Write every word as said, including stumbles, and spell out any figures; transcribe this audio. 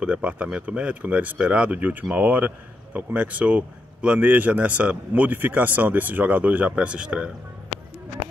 O departamento médico não era esperado de última hora. Então, como é que o senhor planeja nessa modificação desses jogadores já para essa estreia?